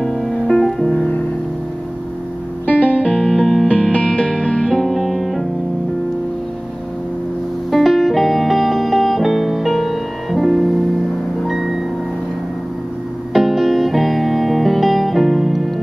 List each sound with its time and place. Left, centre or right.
0.0 s music: centre
2.6 s music: left
3.2 s music: centre
3.6 s music: left; by 5.4 s centre
7.7 s music: centre
13.3 s music: centre